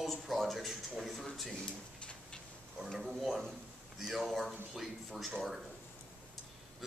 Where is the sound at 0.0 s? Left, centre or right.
Centre.